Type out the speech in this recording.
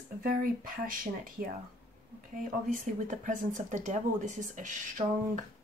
Very passionate here. Okay, obviously with the presence of the devil, this is a strong